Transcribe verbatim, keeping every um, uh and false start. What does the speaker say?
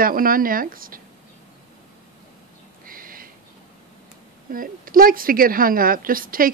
That one on next. And it likes to get hung up. Just take